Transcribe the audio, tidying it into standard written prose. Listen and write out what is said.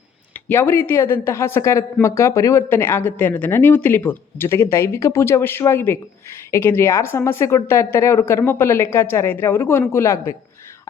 ಯಾವ ರೀತಿಯಾದಂತಹ ಸಕಾರಾತ್ಮಕ ಪರಿವರ್ತನೆ ಆಗುತ್ತೆ ಅನ್ನೋದನ್ನು ನೀವು ತಿಳಿಬೋದು. ಜೊತೆಗೆ ದೈವಿಕ ಪೂಜೆ ಅವಶ್ಯವಾಗಿ ಬೇಕು. ಏಕೆಂದರೆ ಯಾರು ಸಮಸ್ಯೆ ಕೊಡ್ತಾ ಇರ್ತಾರೆ, ಅವರು ಕರ್ಮಫಲ ಲೆಕ್ಕಾಚಾರ ಇದ್ದರೆ ಅವ್ರಿಗೂ ಅನುಕೂಲ ಆಗಬೇಕು.